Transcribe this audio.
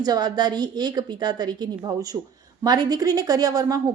જવાબદારી એક પિતા તરીકે નિભાવું છું. મારી દીકરીને કરિયાવરમાં હું.